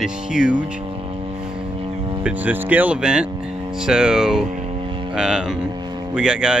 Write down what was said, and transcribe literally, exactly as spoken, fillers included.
It's huge. It's a scale event, so um, we got guys.